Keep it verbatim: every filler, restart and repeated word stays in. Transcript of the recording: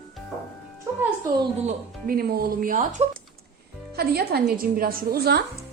Çok hasta oldu benim oğlum ya. Çok. Hadi yat anneciğim, biraz şuraya uzan.